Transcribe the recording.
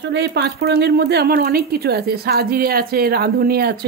আসলে এই পাঁচফোড়নের মধ্যে আমার অনেক কিছু আছে, সাজিরে আছে, রাঁধুনি আছে।